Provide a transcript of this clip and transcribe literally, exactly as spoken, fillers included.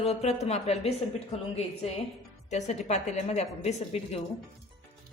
सर्वप्रथम आपल्याला बेसन पीठ खलून घ्यायचं आहे. त्यासाठी पातेल्यामध्ये आपण बेसन पीठ घेऊ.